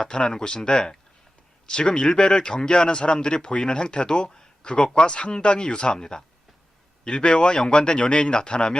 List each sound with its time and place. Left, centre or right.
0.0 s speech: left